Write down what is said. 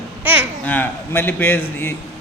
మళ్ళీ పేజ్.